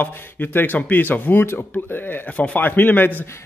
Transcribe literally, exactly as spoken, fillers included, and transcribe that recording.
You take some piece of wood from five millimeters.